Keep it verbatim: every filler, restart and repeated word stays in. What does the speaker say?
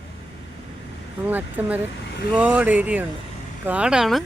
അങ്ങ് അറ്റം വരെ ഒരുപാട് ഏരിയ ഉണ്ട്. കാടാണ്.